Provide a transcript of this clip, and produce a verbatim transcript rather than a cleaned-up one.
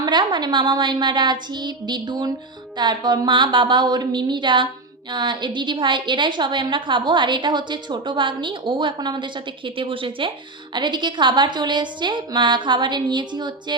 আমরা মানে মামা মাইমারা আছি, দিদুন, তারপর মা বাবা, ওর মিমিরা, এ দিদি ভাই, এরাই সবাই আমরা খাবো। আর এটা হচ্ছে ছোটো ভাগ্নি, ও এখন আমাদের সাথে খেতে বসেছে। আর এদিকে খাবার চলে এসছে। খাবারে নিয়েছি হচ্ছে।